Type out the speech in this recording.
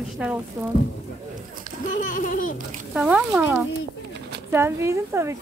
İşler olsun. Tamam mı? Sen büyüdün tabii.